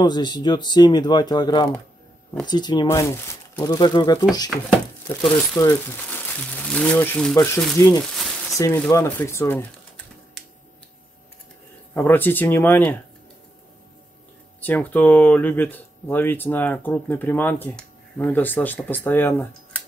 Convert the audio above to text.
Здесь идет 7,2 килограмма. Обратите внимание, вот у такой катушечки, которая стоит не очень больших денег, 7,2 на фрикционе. Обратите внимание, тем, кто любит ловить на крупные приманки, ну и достаточно постоянно.